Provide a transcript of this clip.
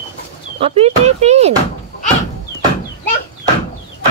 Pin, pin, pin.